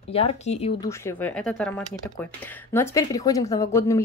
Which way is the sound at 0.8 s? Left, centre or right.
Centre.